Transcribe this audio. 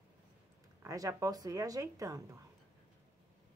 Aí, já posso ir ajeitando.